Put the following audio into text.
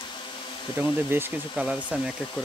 এটার মধ্যে বেশ কিছু কালার আছে, আমি এক এক করে।